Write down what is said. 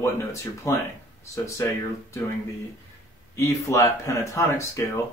What notes you're playing. So say you're doing the E flat pentatonic scale.